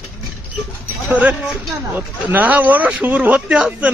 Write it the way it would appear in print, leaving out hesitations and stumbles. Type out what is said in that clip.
না বড় সুর ভর্তি আসছে।